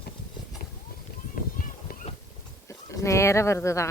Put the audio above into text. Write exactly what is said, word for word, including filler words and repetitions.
நேராக வருது தான்.